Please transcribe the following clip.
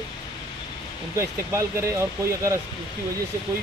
उनका इस्तकबाल करे और कोई अगर उसकी वजह से कोई।